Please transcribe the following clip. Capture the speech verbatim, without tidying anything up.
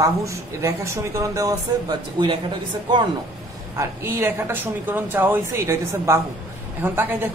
বাহুর রেখার সমীকরণ দেওয়া আছে, বা ওই রেখাটা হচ্ছে কর্ণ, আর এই রেখাটার সমীকরণ চাওয়া হয়েছে, এটা হইতেছে বাহু। এখন তাকাই দেখো।